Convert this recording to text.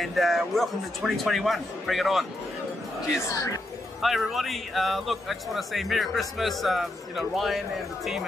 And welcome to 2021. Bring it on. Cheers. Hi everybody. Look, I just want to say Merry Christmas. You know, Ryan and the team.